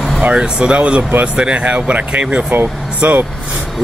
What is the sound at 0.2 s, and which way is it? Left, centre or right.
Speech, centre.